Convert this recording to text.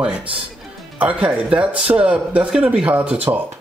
Points. Okay, that's going to be hard to top.